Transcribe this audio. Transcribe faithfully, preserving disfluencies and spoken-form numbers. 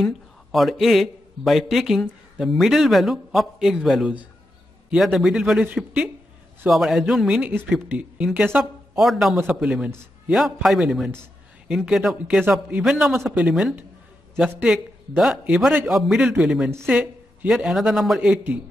Or A by taking the middle value of x values. Here the middle value is fifty, so our assumed mean is fifty. In case of odd numbers of elements, here five elements. In case of, case of even numbers of elements, just take the average of middle two elements. Say here another number eighty.